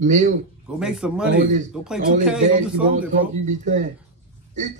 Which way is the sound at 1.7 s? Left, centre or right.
Centre.